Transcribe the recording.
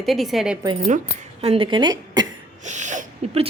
అయితే డిసైడ్ అయిపోయాను. అందుకనే ఇప్పుడు.